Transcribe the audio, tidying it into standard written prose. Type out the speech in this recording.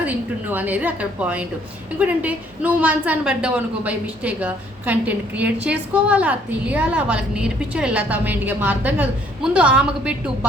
తింటున్నావు అనేది అక్కడ పాయింట్. ఇంకోటంటే నువ్వు మంచాన్ని పడ్డావు అనుకో బై మిస్టేక్గా, కంటెంట్ క్రియేట్ చేసుకోవాలా, తెలియాలా, వాళ్ళకి నేర్పించాలి. లతా మైండ్గా మా అర్థం కాదు. ముందు ఆమెకు పెట్టు.